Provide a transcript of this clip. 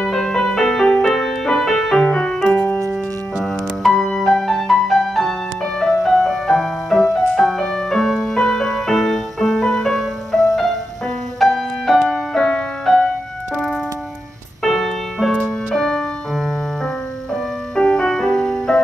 (no speech)